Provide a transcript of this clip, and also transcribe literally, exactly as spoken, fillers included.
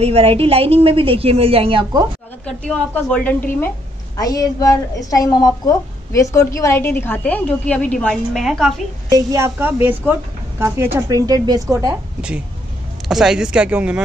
Variety lining में भी देखिए मिल जाएंगे आपको। स्वागत करती हूँ आपका गोल्डन ट्री में। आइए इस बार इस टाइम हम आपको वेस्ट कोट की वैरायटी दिखाते हैं जो कि अभी डिमांड में है काफ़ी। देखिए आपका बेस कोट काफ़ी अच्छा printed base coat है। जी। और साइजेस क्या क्या होंगे मैम?